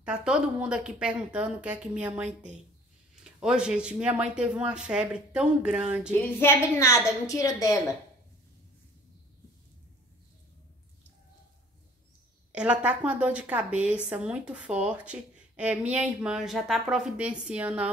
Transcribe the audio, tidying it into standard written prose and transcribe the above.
Tá todo mundo aqui perguntando o que é que minha mãe tem. Ô, gente, minha mãe teve uma febre tão grande. Teve febre nada, mentira dela. Ela tá com uma dor de cabeça muito forte. É, minha irmã já tá providenciando a